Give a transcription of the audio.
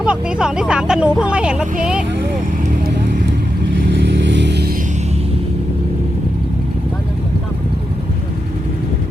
บอกตี 2ตี 3แต่หนูเพิ่งมาเห็นเมื่อกี้